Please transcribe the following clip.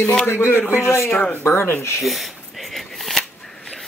Anything good, we just start burning shit.